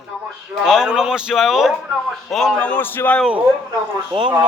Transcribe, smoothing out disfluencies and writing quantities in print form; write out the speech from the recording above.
ওম নমঃ শিবায়, ওম নমঃ শিবায়, ওম।